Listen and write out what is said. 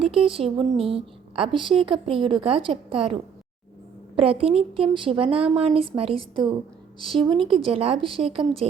అందుకే శివుణ్ణి అభిషేక ప్రియుడుగా చెప్తారు. ప్రతినిత్యం శివనామాన్ని స్మరిస్తూ శివునికి జలాభిషేకం.